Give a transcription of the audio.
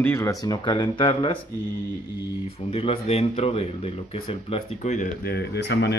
Fundirlas, sino calentarlas y fundirlas dentro de lo que es el plástico y de esa manera.